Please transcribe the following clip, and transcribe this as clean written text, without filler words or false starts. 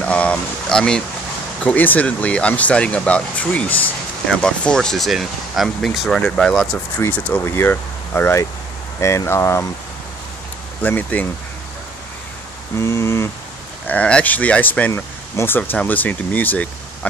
I mean, coincidentally, I'm studying about trees and about forests, and I'm being surrounded by lots of trees that's over here. All right, and let me think. Actually, I spend most of the time listening to music. I